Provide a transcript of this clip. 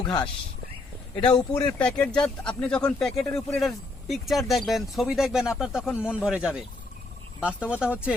ঘাস। এটা উপরের প্যাকেটজাত, আপনি যখন প্যাকেটের উপরে এটার পিকচার দেখবেন, ছবি দেখবেন, আপনার তখন মন ভরে যাবে। বাস্তবতা হচ্ছে।